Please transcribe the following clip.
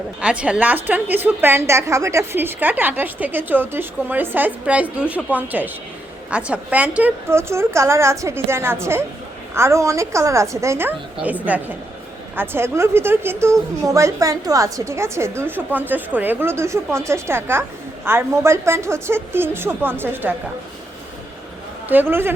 আচ্ছা, last one কিছু pant দেখাবো। এটা ফিশ কাট, 28 থেকে 34 কোমরের সাইজ, প্রাইস 250। আচ্ছা, প্যান্টের প্রচুর কালার আছে, ডিজাইন আছে, আরও অনেক কালার আছে, তাই না? এই যে দেখেন। আচ্ছা, এগুলোর ভিতর কিন্তু মোবাইল প্যান্টও আছে, ঠিক আছে? 250 করে, এগুলো 250 টাকা। আর মোবাইল প্যান্ট হচ্ছে 350 টাকা। তো এগুলোর জন্য।